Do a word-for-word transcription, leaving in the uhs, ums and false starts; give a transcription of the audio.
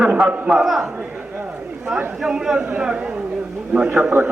మహాత్మా. సాధ్యములు అంటున్నాడు. నక్షత్ర.